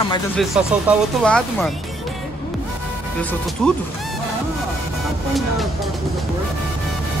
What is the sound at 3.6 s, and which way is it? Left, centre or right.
Speech, centre.